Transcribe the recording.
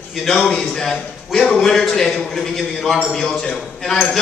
You know me is that we have a winner today that we're going to be giving an automobile to, and I have no